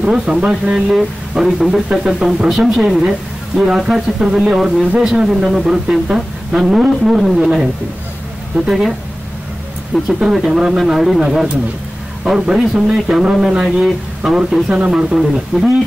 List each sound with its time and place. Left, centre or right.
0.0 s speech: centre
10.0 s speech: centre
12.3 s speech: centre